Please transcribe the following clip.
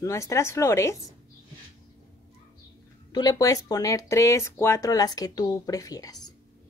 Nuestras flores. Tú le puedes poner 3, 4, las que tú prefieras.